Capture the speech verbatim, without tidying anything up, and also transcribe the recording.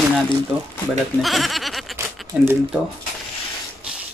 Na natin to, balat na siya. And then to.